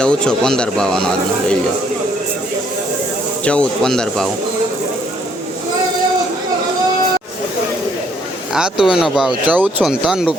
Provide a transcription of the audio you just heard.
1415 ભાવવાનો આજનો જોઈ લો, 1415 ભાવ. આ તુવેરનો ભાવ 1403 રૂપિયા.